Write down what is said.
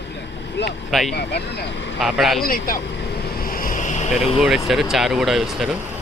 Fry, పాపడాలు, పెరుగు కూడా ఇస్తారు, చారు కూడా ఇస్తారు.